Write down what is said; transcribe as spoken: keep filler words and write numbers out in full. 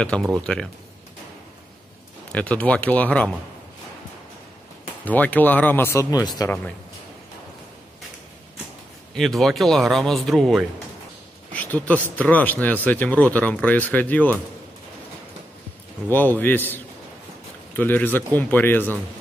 Этом роторе. Это два килограмма. два килограмма с одной стороны. И два килограмма с другой. Что-то страшное с этим ротором происходило. Вал весь то ли резаком порезан.